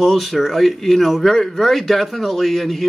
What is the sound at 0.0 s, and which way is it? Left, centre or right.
Speech, centre.